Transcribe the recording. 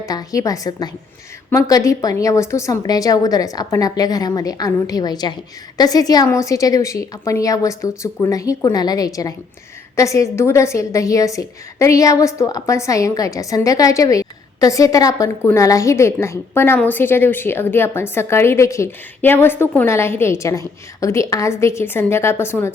ही भासत नाही. मग कधी पण या वस्तू संपण्याच्या अगोदरच आपण आपल्या घरामध्ये आणून ठेवायच्या आहे. तसेच या अमावस्येच्या दिवशी आपण या वस्तू चुकूनही कुणाला द्यायच्या नाही. तसेच दूध असेल, दही असेल तर या वस्तू आपण सायंकाळच्या संध्याकाळच्या वेळी तसे तर आपण कुणालाही देत नाही, पण अमावस्येच्या दिवशी अगदी आपण सकाळी देखील या वस्तू कोणालाही द्यायच्या नाही. अगदी आज देखील संध्याकाळपासूनच.